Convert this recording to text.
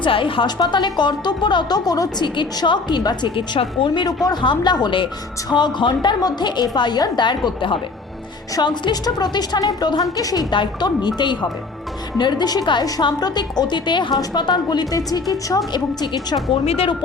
চাই হাসপাতালে কর্তব্যরত কোনো চিকিৎসক কিংবা চিকিৎসা কর্মীর উপর হামলা হলে 6 ঘন্টার মধ্যে এফআইআর দায়ের করতে হবে। সংশ্লিষ্ট প্রতিষ্ঠানের প্রধানকে সেই দায়িত্ব নিতেই হবে। নির্দেশিকায় সাম্প্রতিক অতীতে হাসপাতালগুলিতে চিকিৎসক এবং চিকিৎসা কর্মীদের উপর